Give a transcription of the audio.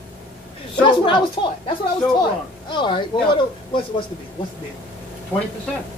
So that's what I was taught. That's what I was taught. Wrong. All right. Well, what's the deal? What's the deal? 20%.